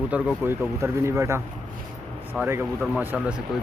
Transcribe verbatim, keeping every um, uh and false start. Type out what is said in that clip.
कबूतर को कोई कबूतर भी नहीं बैठा, सारे कबूतर माशाल्लाह से कोई।